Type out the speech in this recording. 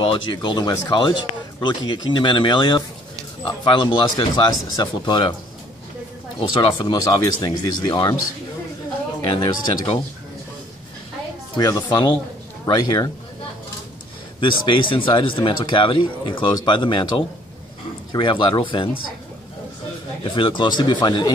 Zoology at Golden West College. We're looking at Kingdom Animalia, Phylum Mollusca, class Cephalopoda. We'll start off with the most obvious things. These are the arms, and there's the tentacle. We have the funnel right here. This space inside is the mantle cavity, enclosed by the mantle. Here we have lateral fins. If we look closely, we find an